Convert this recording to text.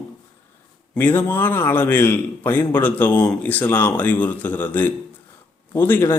மிதமான அளவில் பயன்படுத்தவும் இஸ்லாம் அறிவுறுத்துகிறது. பொது.